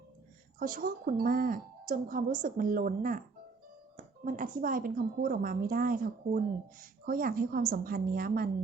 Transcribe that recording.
เขาชอบคุณมาก จนความรู้สึกมันล้นน่ะ มันอธิบายเป็นคำพูดออกมาไม่ได้ค่ะคุณ เขาอยากให้ความสัมพันธ์นี้มัน